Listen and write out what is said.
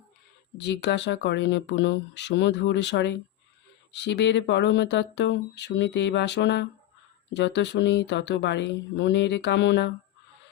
জিজ্ঞাসা করেন পুনঃ সুমধুর স্বরে, শিবের পরম তত্ত্ব শুনিতে বাসনা, যত শুনি তত বাড়ে মনের কামনা।